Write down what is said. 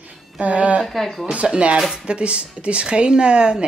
Ja, ik ga kijken hoor. Nee, het is geen... Nee.